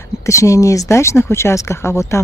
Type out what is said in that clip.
Точнее, не из дачных участков, а вот там.